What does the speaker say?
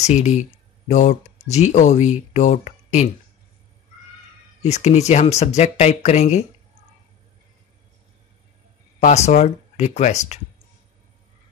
cd.gov.in। इसके नीचे हम सब्जेक्ट टाइप करेंगे, पासवर्ड रिक्वेस्ट।